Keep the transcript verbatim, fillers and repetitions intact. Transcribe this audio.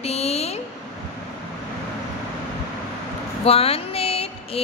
One eight.